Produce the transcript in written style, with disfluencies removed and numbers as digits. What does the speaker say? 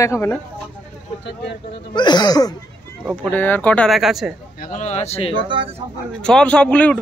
হবে না ওপরে? আর কটা র্যাক আছে? এখনো আছে। সবগুলোই উঠবে।